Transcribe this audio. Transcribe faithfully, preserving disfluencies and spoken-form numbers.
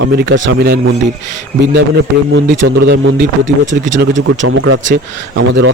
আমেরিকার স্বামীনারায়ণ মন্দির, বৃন্দাবনের প্রেম মন্দির, চন্দ্রোদয় মন্দির প্রতি বছর কিছু না কিছু করে চমক রাখছে আমাদের।